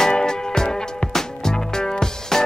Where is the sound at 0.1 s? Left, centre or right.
Left.